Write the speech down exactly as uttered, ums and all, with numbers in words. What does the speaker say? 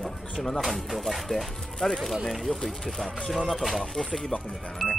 口の中に広がって、誰かがね、よく言ってた口の中が宝石箱みたいなね。